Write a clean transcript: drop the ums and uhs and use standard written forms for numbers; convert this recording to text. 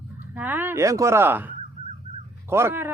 ఏం కూర? కూర.